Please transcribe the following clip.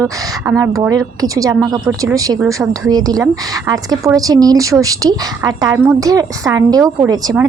আমার বরের কিছু জামা কাপড় ছিল সেগুলো সব ধুয়ে দিলাম। আজকে পড়েছে নীল ষষ্ঠী, আর তার মধ্যে সানডেও পড়েছে, মানে।